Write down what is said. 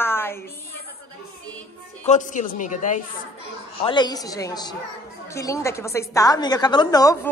Quantos quilos, amiga? 10? Olha isso, gente. Que linda que você está, amiga. Cabelo novo.